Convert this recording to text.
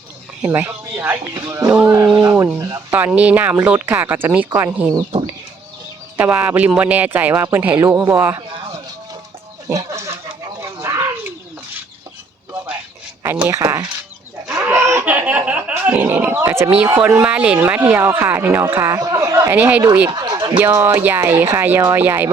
เห็นไหม นู่น ตอนนี้น้ำลดค่ะ ก็จะมีก้อนหิน แต่ว่าบริมบ่แน่ใจว่าเพิ่นให้ลงบ่ นี่ อันนี้ค่ะ นี่นี่ก็จะมีคนมาเล่นมาเที่ยวค่ะ พี่น้องค่ะ อันนี้ให้ดูอีกยอใหญ่ค่ะ ยอใหญ่